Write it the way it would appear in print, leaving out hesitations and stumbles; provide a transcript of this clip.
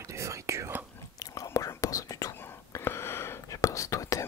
Des fritures. Alors moi j'aime pas ça du tout. Hein. Je sais pas si toi t'aimes.